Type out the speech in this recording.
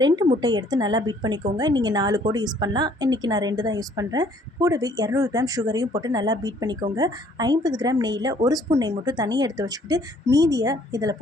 2 முட்டை எடுத்து நல்லா பீட் பண்ணிக்கோங்க. நீங்கள் 4 கூட யூஸ் பண்ணலாம். இன்றைக்கி நான் 2 தான் யூஸ் பண்ணுறேன். கூடவே 200 கிராம் சுகரையும் போட்டு நல்லா பீட் பண்ணிக்கோங்க. 50 கிராம் நெய்யில் ஒரு ஸ்பூன் நெய் மட்டும் தனியாக எடுத்து வச்சுக்கிட்டு மீதியை இதில்.